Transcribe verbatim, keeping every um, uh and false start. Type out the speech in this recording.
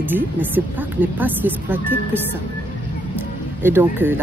Dit, mais ce parc n'est pas si exploité que ça. Et donc, euh,